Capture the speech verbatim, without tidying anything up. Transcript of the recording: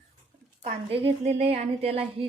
कांदे घेतलेले आणि त्याला ही.